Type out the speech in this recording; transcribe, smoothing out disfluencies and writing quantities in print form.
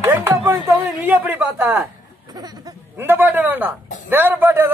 எங்க அப்பனுக்கு தகுதி நீ எப்படி பார்த்த? இந்த பாட்டு வேண்டாம், வேற பாட்டு.